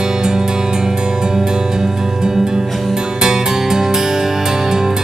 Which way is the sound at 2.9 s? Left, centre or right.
Right.